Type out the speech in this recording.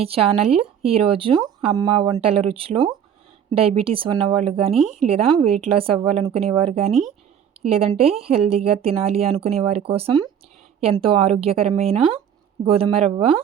ఈ ఛానల్ ఈరోజు అమ్మ వంటల రుచిలో డయాబెటీస్ ఉన్నవాళ్ళు కానీ, లేదా వెయిట్ లాస్ అవ్వాలనుకునేవారు కానీ, లేదంటే హెల్తీగా తినాలి అనుకునే వారి కోసం ఎంతో ఆరోగ్యకరమైన గోధుమ రవ్వ.